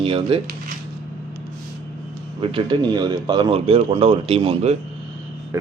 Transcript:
நீங்கள் வந்து விட்டுட்டு நீங்கள் ஒரு 11 பேர் கொண்ட ஒரு டீம் வந்து.